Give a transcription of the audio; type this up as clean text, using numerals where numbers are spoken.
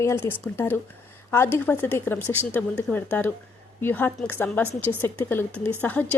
తీసుకుంటారు. ఆర్థిక పరిస్థితి క్రమశిక్షణతో ముందుకు వెడతారు. వ్యూహాత్మక సంభాషణ చేసే శక్తి కలుగుతుంది. సహజ.